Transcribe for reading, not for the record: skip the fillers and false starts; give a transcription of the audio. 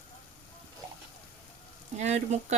ഞാനൊരു മുക്കാൽ